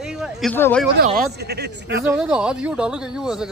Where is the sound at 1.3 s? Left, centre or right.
Right.